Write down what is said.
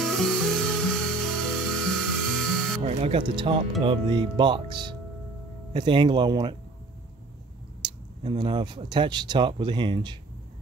All right, I've got the top of the box at the angle I want it, and then I've attached the top with a hinge.